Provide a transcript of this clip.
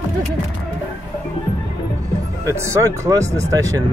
It's so close to the station.